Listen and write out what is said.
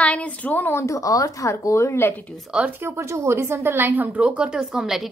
Line is drawn on the earth are called latitudes. Earth के ऊपर जो horizontal line हम ड्रॉ करते हैं उसको हम।